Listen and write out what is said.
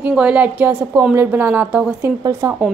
Cooking oil add किया। सबको omelette बनाना आता होगा, सिंपल सा।